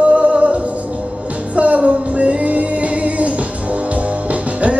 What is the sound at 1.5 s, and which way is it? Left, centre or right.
Music, right.